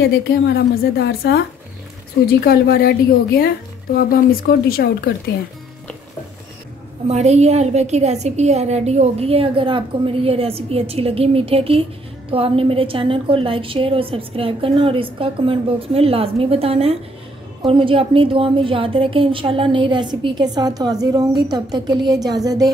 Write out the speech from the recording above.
ये देखें हमारा मज़ेदार सा सूजी का हलवा रेडी हो गया है। तो अब हम इसको डिश आउट करते हैं। हमारे ये हलवे की रेसिपी रेडी हो गई है। अगर आपको मेरी ये रेसिपी अच्छी लगी मीठे की तो आपने मेरे चैनल को लाइक, शेयर और सब्सक्राइब करना और इसका कमेंट बॉक्स में लाजमी बताना है। और मुझे अपनी दुआ में याद रखें। इंशाल्लाह नई रेसिपी के साथ हाजिर होंगी। तब तक के लिए इजाज़त दें।